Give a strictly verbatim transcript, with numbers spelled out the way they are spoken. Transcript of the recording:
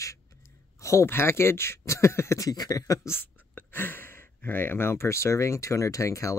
Whole package? fifty grams. All right, amount per serving, two hundred ten calories.